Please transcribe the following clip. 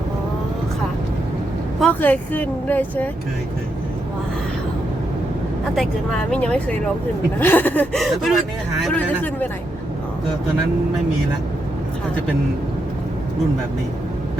อ๋อค่ะ พ่อเคยขึ้นด้วยใช่ไหม เคยเคยเคย ว้าวตั้งแต่เกิดมามิ่งยังไม่เคยร้องขึ้นเลยนะ แต่ทุกวันนี้หาย ไม่รู้ ไปแล้วนะ จะขึ้นไปไหนอ๋อ ตัวนั้นไม่มีละ ค่ะ ก็จะเป็นรุ่นแบบนี้